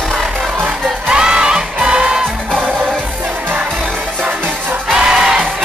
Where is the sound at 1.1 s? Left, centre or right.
Right.